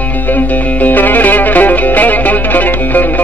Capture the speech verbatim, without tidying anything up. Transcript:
(no speech)